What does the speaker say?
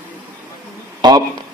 आप।